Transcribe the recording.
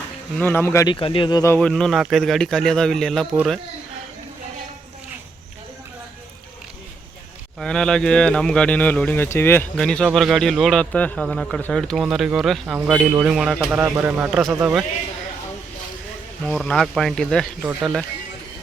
ಇನ್ನೂ ನಮ್ಮ ಗಾಡಿ ಖಾಲಿ ಅದು ಅದಾವು, ಇನ್ನೂ ನಾಲ್ಕೈದು ಗಾಡಿ ಖಾಲಿ ಅದಾವ ಇಲ್ಲಿ ಎಲ್ಲ ಪೂರ. ಫೈನಲ್ ಆಗಿ ನಮ್ಮ ಗಾಡಿನೂ ಲೋಡಿಂಗ್ ಹಚ್ಚೀವಿ. ಗಣೇಶೊಬ್ಬರ ಗಾಡಿ ಲೋಡ್ ಆತ, ಅದನ್ನ ಆ ಕಡೆ ಸೈಡ್ ತೊಗೊಂಡಾರ ಈಗ ಅವ್ರು. ನಮ್ಮ ಗಾಡಿ ಲೋಡಿಂಗ್ ಮಾಡಕತ್ತಾರ. ಬರೀ ಮ್ಯಾಟ್ರಸ್ ಅದಾವೆ, 3-4 ಪಾಯಿಂಟ್ ಇದೆ ಟೋಟಲ್.